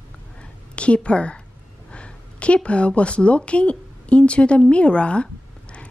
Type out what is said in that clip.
Kipper. Kipper was looking into the mirror.